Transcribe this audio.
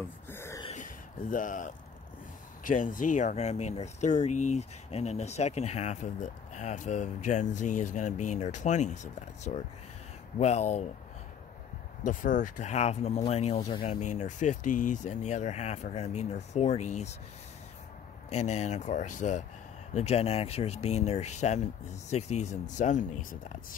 The Gen Z are going to be in their 30s, and then the second half of Gen Z is going to be in their 20s of that sort. Well, the first half of the millennials are going to be in their 50s, and the other half are going to be in their 40s. And then, of course, the Gen Xers being their 60s and 70s of that.